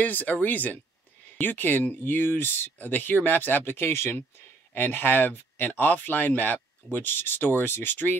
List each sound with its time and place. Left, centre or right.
0.0 s speech: left